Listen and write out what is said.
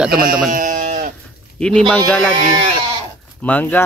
Teman-teman, ini mangga lagi. Mangga.